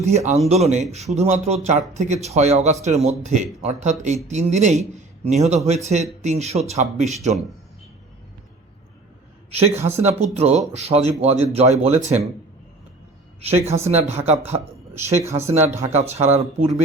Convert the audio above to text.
আন্দোলনে শুধুমাত্র 4 থেকে 6 অগাস্টের মধ্যে, অর্থাৎ এই 3 দিনেই নিহত হয়েছে 326 জন। শেখ হাসিনা পুত্র সজীব ওয়াজেদ জয় বলেছেন, শেখ হাসিনা ঢাকা ছাড়ার পূর্বে।